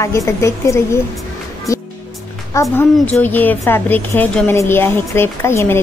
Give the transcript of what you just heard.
आगे तक देखते रहिए। अब हम जो ये फैब्रिक है जो मैंने लिया है क्रेप का, ये मैंने